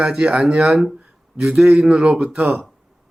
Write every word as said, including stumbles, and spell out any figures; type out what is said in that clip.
아니한 유대인으로부터.